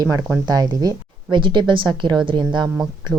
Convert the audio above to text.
ಮಾಡ್ಕೊತಾ ಇದ್ದೀವಿ. ವೆಜಿಟೇಬಲ್ಸ್ ಹಾಕಿರೋದ್ರಿಂದ ಮಕ್ಕಳು.